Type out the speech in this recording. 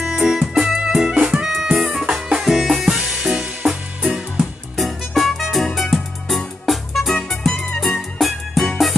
(no speech)